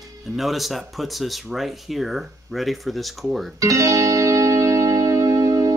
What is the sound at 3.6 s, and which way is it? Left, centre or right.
Music, right.